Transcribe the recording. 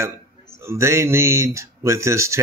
They need, with this